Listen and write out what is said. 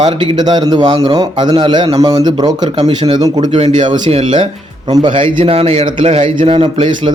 பார்ட்டிக்கிட்ட தான் இருந்து வாங்குகிறோம். அதனால் நம்ம வந்து புரோக்கர் கமிஷன் எதுவும் கொடுக்க வேண்டிய அவசியம் இல்லை. ரொம்ப ஹைஜீனான இடத்துல, ஹைஜீனான பிளேஸில்.